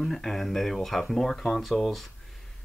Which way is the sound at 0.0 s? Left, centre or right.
Centre.